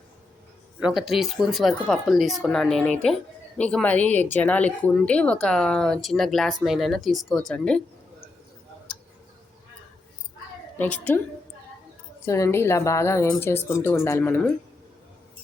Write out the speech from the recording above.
ఒక 3 స్పూన్స్ వరకు పప్పులు తీసుకున్నాను నేనైతే. మీకు మరి జనాలు ఎక్కువ ఉంటే ఒక చిన్న గ్లాస్ మైనైనా తీసుకోవచ్చండి. నెక్స్ట్ చూడండి, ఇలా బాగా ఏం చేసుకుంటూ ఉండాలి మనము.